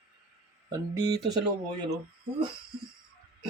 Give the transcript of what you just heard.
Andito sa loob, oh, yan oh.